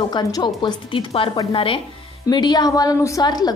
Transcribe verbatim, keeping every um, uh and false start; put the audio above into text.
लोकांच्या उपस्थितीत पार पडणार आहे. मीडिया अहवालानुसार.